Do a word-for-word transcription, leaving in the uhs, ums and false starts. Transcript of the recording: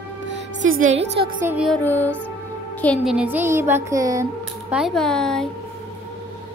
Sizleri çok seviyoruz. Kendinize iyi bakın. Bay bay.